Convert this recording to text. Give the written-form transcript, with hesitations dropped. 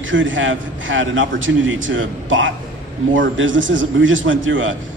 Could have had an opportunity to have bought more businesses. We just went through a